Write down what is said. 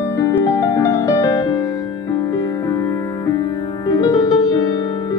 (no speech)